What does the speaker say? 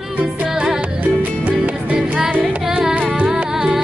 Selalu.